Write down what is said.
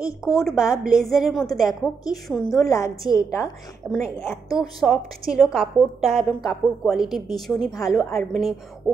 এই কোট বা ব্লেজারের মতো দেখো কি সুন্দর লাগছে এটা, মানে এত সফট ছিল কাপড়টা এবং কাপড় কোয়ালিটি ভীষণই ভালো। আর মানে